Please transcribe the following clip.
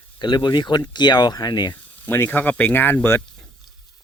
ก็เลยบ่มีคนเกี่ยวอันนี้ มื้อนี้เขาก็ไปงานเบิด